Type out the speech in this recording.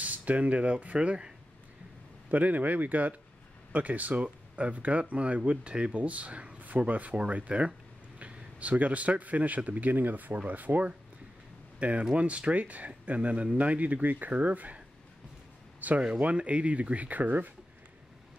Extend it out further. But anyway, we got, okay, so I've got my wood tables, 4x4 right there. So we got a start finish at the beginning of the 4x4, and one straight, and then a 90-degree curve. Sorry, a 180-degree curve.